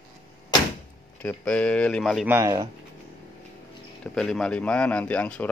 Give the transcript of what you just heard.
DP 55 ya. DP 55 nanti angsuran.